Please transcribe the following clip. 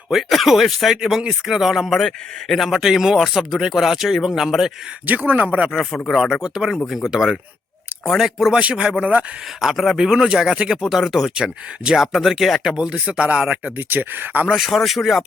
ওই ওয়েবসাইট এবং স্ক্রিনে দেওয়া নাম্বারে, এই নাম্বারটা ইমো হোয়াটসঅ্যাপ দুটোই করা আছে এবং নাম্বারে যে কোনো নাম্বারে আপনারা ফোন করে অর্ডার করতে পারেন, বুকিং করতে পারেন। অনেক প্রবাসী ভাই বোনেরা আপনারা বিভিন্ন জায়গা থেকে প্রতারিত হচ্ছেন যে আপনাদেরকে একটা বলতেছে, তারা আর একটা দিচ্ছে। আমরা সরাসরি।